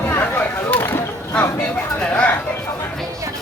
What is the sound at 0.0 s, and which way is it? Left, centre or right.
Chop, left.